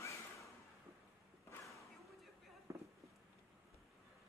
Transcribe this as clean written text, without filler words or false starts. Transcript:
Eu podia ferrar.